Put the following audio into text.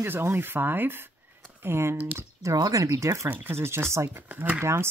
There's only 5, and they're all going to be different because it's just like her down.